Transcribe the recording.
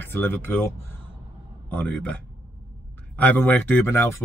To Liverpool on Uber. I haven't worked Uber now for